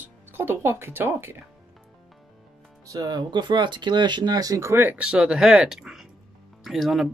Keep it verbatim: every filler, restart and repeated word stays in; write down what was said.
It's called a walkie-talkie. So we'll go through articulation nice and quick. So the head is on a